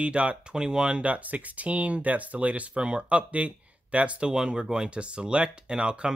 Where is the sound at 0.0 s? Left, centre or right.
Right.